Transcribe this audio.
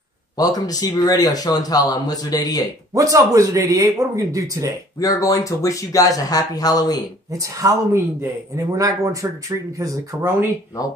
Welcome to CBRadio Show and Tell. I'm Wizard88. What's up, Wizard88? What are we going to do today? We are going to wish you guys a happy Halloween. It's Halloween day, and then we're not going trick-or-treating because of the corona. Nope.